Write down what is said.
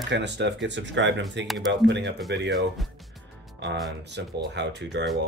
Kind of stuff. Get subscribed. I'm thinking about putting up a video on simple how to drywall.